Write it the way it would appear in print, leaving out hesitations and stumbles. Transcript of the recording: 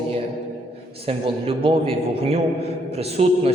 Є символ любові, вогню, присутності.